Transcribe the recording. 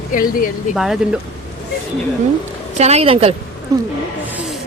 Healthy healthy. ಬಾಳೆದಿಂಡು. ಚೆನ್ನಾಗಿದೆ uncle.